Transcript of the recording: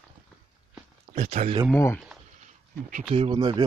Это лимон. Тут я его, наверное.